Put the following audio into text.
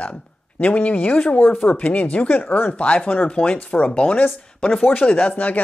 Now, when you use Reward for Opinions, you can earn 500 points for a bonus, but unfortunately that's not going